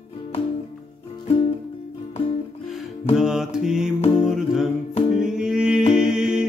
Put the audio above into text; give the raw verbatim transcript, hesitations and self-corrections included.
Nothing more than.